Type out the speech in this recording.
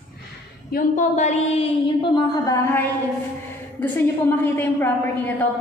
Yun po, bali, yun po mga kabahay, if gusto niyo po makita yung property na to,